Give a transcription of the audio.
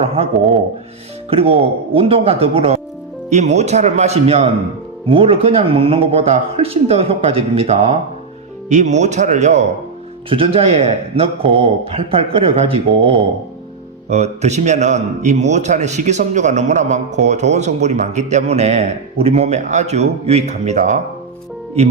하고, 그리고 운동과 더불어 이 무차를 마시면 무를 그냥 먹는 것보다 훨씬 더 효과적입니다. 이 무차를요, 주전자에 넣고 팔팔 끓여 가지고 드시면은 이 무차는 식이섬유가 너무나 많고 좋은 성분이 많기 때문에 우리 몸에 아주 유익합니다. 이